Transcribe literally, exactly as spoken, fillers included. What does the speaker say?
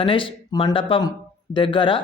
గణేష్ మండపం దగ్గర.